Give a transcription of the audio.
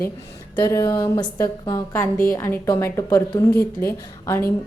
तर मस्त कांदे आणि टोमॅटो परतून घेतले आणि.